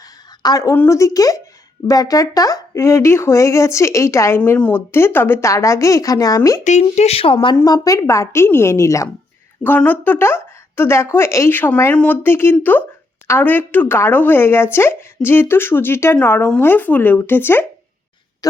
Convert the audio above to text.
আর অন্যদিকে ব্যাটারটা রেডি হয়ে গেছে এই টাইমের মধ্যে। তবে তার আগে এখানে আমি তিনটে সমান মাপের বাটি নিয়ে নিলাম। ঘনত্বটা তো দেখো এই সময়ের মধ্যে কিন্তু আরও একটু গাঢ় হয়ে গেছে, যেহেতু সুজিটা নরম হয়ে ফুলে উঠেছে। তো।